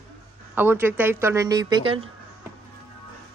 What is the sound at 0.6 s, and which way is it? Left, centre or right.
A woman's voice, centre.